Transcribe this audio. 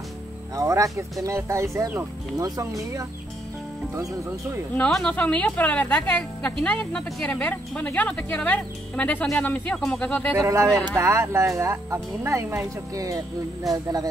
Ahora que usted me está diciendo que no son míos, entonces son suyos. No, no son míos, pero la verdad que aquí nadie no te quieren ver. Bueno, yo no te quiero ver, que me andes sondeando a mis hijos como que sos de esos. Pero la verdad, a mí nadie me ha dicho que de la